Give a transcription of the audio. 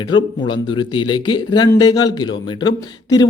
മുളന്തുരുത്തിയിലേക്ക് 2.25 കിലോമീറ്ററും.